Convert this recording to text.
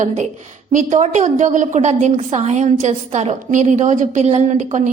మీ తోటి ఉద్యోగులు కూడా దీనికి సహాయం చేస్తారు. మీరు ఈరోజు పిల్లల నుండి కొన్ని